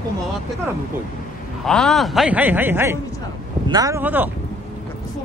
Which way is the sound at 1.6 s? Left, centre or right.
Centre.